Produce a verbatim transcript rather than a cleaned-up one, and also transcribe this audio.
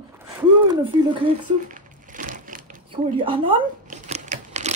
Schöne viele Kekse. Ich hole die anderen.